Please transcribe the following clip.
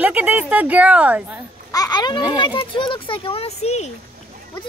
Look at these two girls. I don't know what my tattoo looks like. I want to see. What